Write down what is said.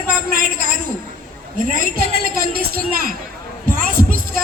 చంద్రబాబు నాయుడు గారు రైతన్నలకు అందిస్తున్న పాస్ పుస్తకాలు.